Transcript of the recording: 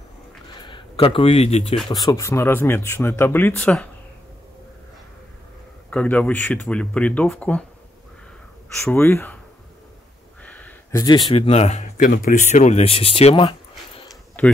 Как вы видите, это, собственно, разметочная таблица. Когда высчитывали порядовку, швы. Здесь видна пенополистирольная система. То